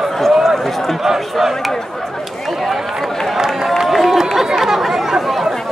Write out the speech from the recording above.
His features.